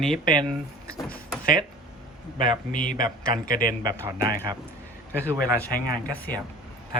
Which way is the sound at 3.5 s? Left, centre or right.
Left.